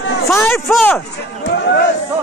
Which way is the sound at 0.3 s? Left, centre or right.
Centre.